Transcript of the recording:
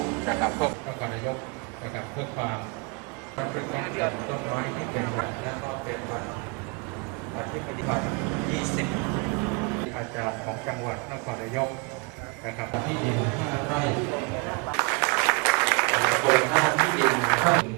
นะครับเพื่อนครนายกนะครับเพื่อความ เป็นต้นไม้ที่เป็นวันและก็เป็นวัน อธิบดีวัน20อาจารย์ของจังหวัดนครนายก นะครับที่ดิน5 ไร่ มูลค่าที่ดิน